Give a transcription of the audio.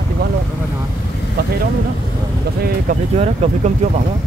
Thì qua lộ rồi hả? Cà phê đó luôn đó. Cà phê chưa đó, cà phê cơm trưa vào đó.